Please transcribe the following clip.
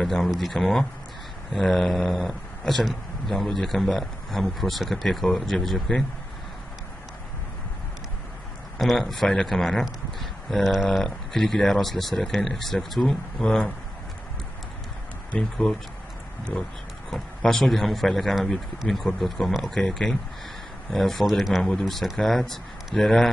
Download ی کەمەوە. ئەچەند download یەکەم بە هەموو پرۆسەکە پێکەوە جێبەجێ بکەین. ئەمە فایلەکەمانە، کلیکی لای ڕاست لەسەرەکەین، extract to و bincode.com. Password ی هەموو فایلەکانە bincode.com. Okay ەکەین، folder ێکمان بۆ دروستەکات لێرە.